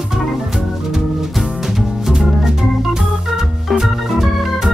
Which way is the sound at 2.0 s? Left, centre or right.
Centre.